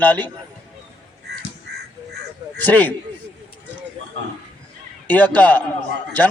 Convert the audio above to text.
శ్రీ ఈ యొక్క.